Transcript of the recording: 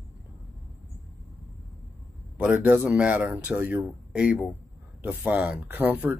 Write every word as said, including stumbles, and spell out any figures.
But it doesn't matter until you're able to find comfort.